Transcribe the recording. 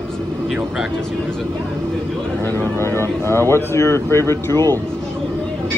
If you don't practice, you lose it. Right on, right on. What's your favorite tool?